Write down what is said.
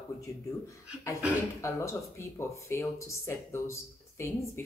Would you do? I think a lot of people fail to set those things.